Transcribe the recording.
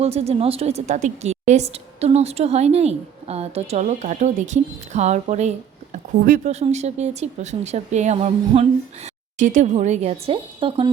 বলছে যে নষ্ট হয়েছে তাতে কি, টেস্ট তো নষ্ট হয় নাই, তো চলো কাটো দেখি। খাওয়ার পরে খুবই প্রশংসা পেয়েছি, প্রশংসা পেয়ে আমার মন শীতে ভরে গেছে। তখন।